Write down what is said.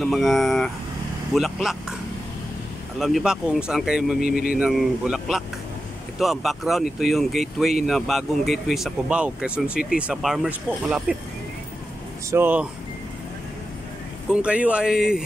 Ng mga bulaklak. Alam niyo ba kung saan kayo mamimili ng bulaklak? Ito ang background, ito yung gateway na bagong gateway sa Cubao, Quezon City, sa Farmers po, malapit. So, kung kayo ay